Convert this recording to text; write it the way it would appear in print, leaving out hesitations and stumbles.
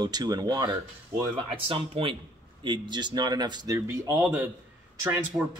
CO2 and water. Well, if at some point it just not enough, there'd be all the transport.